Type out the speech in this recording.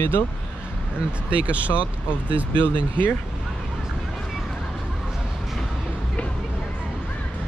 Middle and take a shot of this building here.